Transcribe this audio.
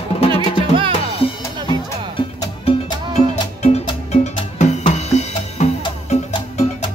Una bicha va, una bicha.